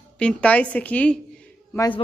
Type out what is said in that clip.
Pintar esse aqui, mas vou